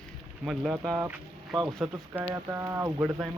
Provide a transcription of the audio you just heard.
म्हणलं आता पावसातच काय आता अवघडच आहे.